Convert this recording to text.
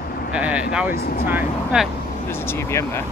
Now is the time. Hey, there's a GBM there.